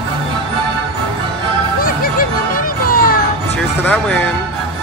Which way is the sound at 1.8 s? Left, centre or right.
Left.